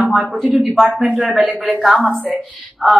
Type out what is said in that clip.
নহয়, প্ৰতিটো ডিপাৰ্টমেণ্টৰে বেলেগ বেলেগ কাম আছে।